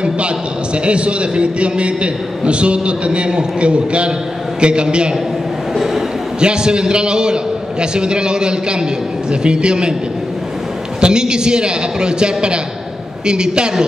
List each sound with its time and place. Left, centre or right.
0.8 s a man's voice: right
6.4 s a man's voice: right
11.0 s a man's voice: right